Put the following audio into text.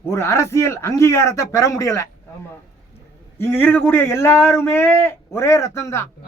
ஒரு அரசியல் அங்கீகாரத்தை பெற முடியல. இங்க இருக்கக்கூடிய எல்லாருமே ஒரே ரத்தம் தான்.